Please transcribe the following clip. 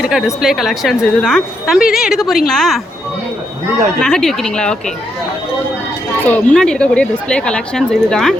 இருக்க display collections இதுதான். தம்பி, இதே எடுக்க போறீங்களா? நகட்டி வைக்கிறீங்களா? ஓகே. ஸோ முன்னாடி இருக்கக்கூடிய டிஸ்பிளே கலெக்ஷன்ஸ் இதுதான்.